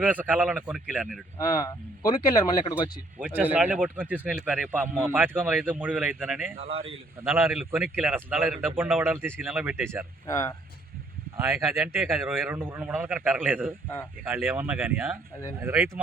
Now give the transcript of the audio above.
అసలు కళ్ళలోనే కొనుక్కెళ్ళారు నిరుడు. కొనుక్కెళ్ళారు మళ్ళీ ఇక్కడికి వచ్చి. వచ్చి అసలు వాళ్ళే పట్టుకొని తీసుకుని వెళ్ళిపోయారు. 2500 ఐదు 3000 ఐదు దళారీలు కొనుక్కెళ్ళారు. అసలు దళారీలు డబ్బు ఉండవడాలు తీసుకుని నిలబెట్టేశారు. ఇక అది అంటే ఇక అది 200-300 కన్నా పెరగలేదు. ఇక వాళ్ళు ఏమన్నా కానీ అది రైతు.